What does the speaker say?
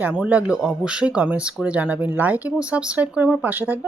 কেমন লাগলো অবশ্যই কমেন্টস করে জানাবেন। লাইক এবং সাবস্ক্রাইব করে আমার পাশে থাকবেন।